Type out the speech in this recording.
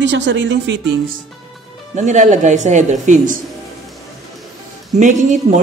Din siyang sariling fittings na nilalagay sa header fins, making it more